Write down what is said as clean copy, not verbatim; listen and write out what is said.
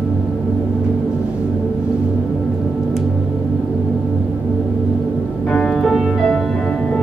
(no speech)